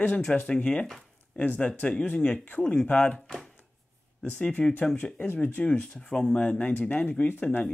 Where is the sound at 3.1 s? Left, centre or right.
Centre.